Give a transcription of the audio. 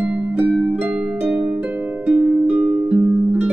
(no speech)